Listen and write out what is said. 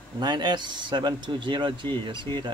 9S720G. You see the